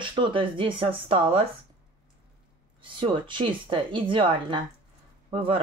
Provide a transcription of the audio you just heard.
Что-то здесь осталось. Все чисто, идеально.